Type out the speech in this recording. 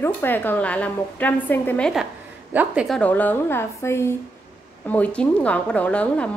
Rút về còn lại là 100 cm ạ. Gốc thì có độ lớn là phi 19, ngọn có độ lớn là.